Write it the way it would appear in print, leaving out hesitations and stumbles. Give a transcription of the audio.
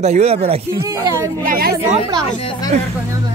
Te ayuda, pero aquí. Sí, hay sombra.